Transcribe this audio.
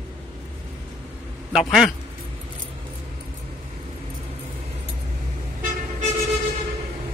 Đọc ha.